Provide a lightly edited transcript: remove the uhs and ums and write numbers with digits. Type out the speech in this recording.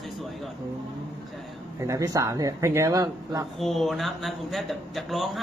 สวยๆก่อน ใช่ครับ เห็นนัดที่สามเนี่ยเป็นไงบ้าง โอ้โหนัดนั้นผมแทบจะอยากร้องไห้